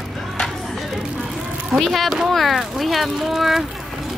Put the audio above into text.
We have more. We have more.